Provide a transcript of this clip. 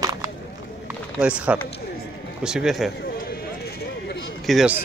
الله يسخر، كلشي بخير. كي داير؟